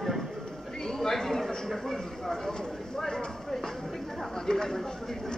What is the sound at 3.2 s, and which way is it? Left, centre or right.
Clip-clop, centre.